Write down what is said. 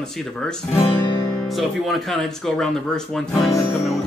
To see the verse. So if you want to kind of just go around the verse one time and then come in with